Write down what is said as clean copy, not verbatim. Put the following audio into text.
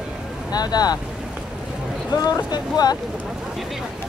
Nah udah. Lu lurus kayak gua.